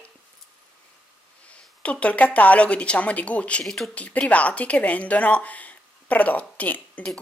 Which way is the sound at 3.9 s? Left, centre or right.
Left.